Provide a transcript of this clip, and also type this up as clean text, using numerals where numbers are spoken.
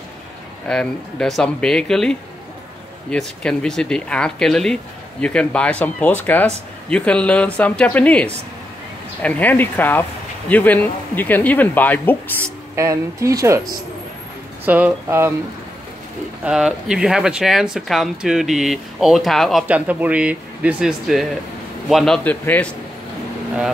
And there's some bakery. You can visit the art gallery. You can buy some postcards. You can learn some Japanese and handicraft. You can even buy books and T-shirts. So if you have a chance to come to the old town of Chanthaburi, this is the one of the place.